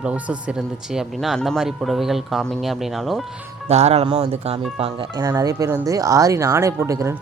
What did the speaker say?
Blouses இருந்துச்சு அப்படின்னா அந்த மாதிரி புடவைகள் காமிங்க அப்படின்னாலும் தாராளமாக வந்து காமிப்பாங்க. ஏன்னா நிறைய பேர் வந்து ஆரி நானே போட்டுக்கிறேன்னு.